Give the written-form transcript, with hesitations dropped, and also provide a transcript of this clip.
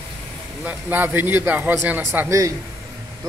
Na Avenida Roseana Sarney.